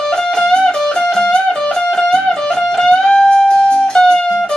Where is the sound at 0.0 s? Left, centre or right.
Centre.